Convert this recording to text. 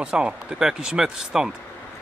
Są, tylko jakiś metr stąd.